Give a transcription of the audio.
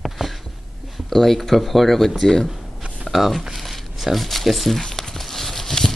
Like Proporta would do. Oh, so guessing.